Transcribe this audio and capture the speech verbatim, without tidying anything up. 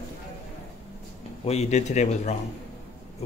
What you did today was wrong.